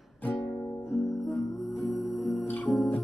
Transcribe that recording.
(no speech)